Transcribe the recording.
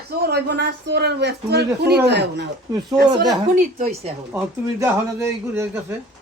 চোর হইব না, চোরের তুমি যে খুনি তো হইব না। তুমি চোর চোরের খুনি তো হইছে এখন। তুমি দেখো না যে এই করে যাইতেছে।